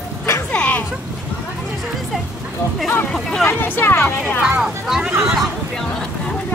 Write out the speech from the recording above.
这是谁？这是谁？看一下。